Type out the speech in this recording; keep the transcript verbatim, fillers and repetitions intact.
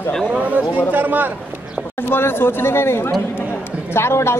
तीन चार मार. बॉलर सोचने का नहीं, चार ओवर डाल.